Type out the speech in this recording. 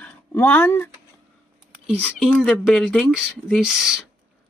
One is in the buildings, this